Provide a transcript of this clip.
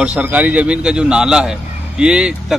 और सरकारी ज़मीन का जो नाला है ये।